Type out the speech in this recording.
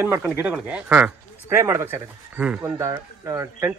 ಏನ್ ಮಾಡ್ಕೊಂಡು ಗಿಡಗಳಿಗೆ ಸ್ಪ್ರೇ ಮಾಡ್ಬೇಕು ಸರ್. ಇದು ಒಂದು 10.